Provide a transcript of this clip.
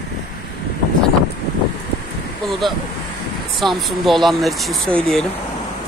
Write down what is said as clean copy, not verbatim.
Hani bunu da Samsun'da olanlar için söyleyelim.